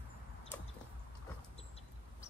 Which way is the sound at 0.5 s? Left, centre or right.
Centre.